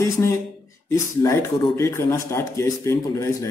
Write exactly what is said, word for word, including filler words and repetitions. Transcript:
इसने इस लाइट को रोटेट करना स्टार्ट किया, इस plane polarise light.